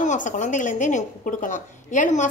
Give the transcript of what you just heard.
மாத குழந்தைகள்லேருந்தே நீங்கள் கொடுக்கலாம். 7 மாதம்.